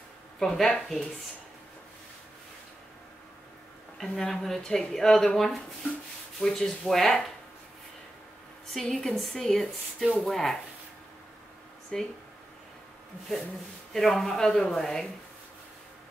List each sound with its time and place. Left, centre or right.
0.4 s speech: centre
4.0 s speech: centre
8.7 s speech: centre
11.9 s speech: centre
13.9 s speech: centre